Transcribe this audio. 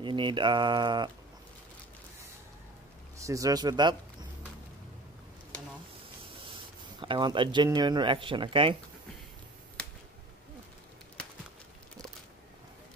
You need scissors with that. Ano? I want a genuine reaction, okay?